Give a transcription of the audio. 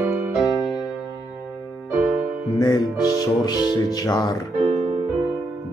Nel sorseggiar.